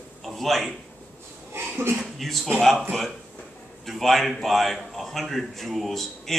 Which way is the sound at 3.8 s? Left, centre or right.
Centre.